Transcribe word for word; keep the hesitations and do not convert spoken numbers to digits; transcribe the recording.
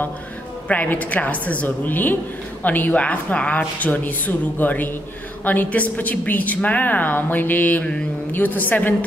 Private क्लासेसहरू लिएँ अनि यो आफ्नो आर्ट जर्नी सुरु गरेँ। अनि त्यसपछि बिचमा मैले यो त सेभेन्थ।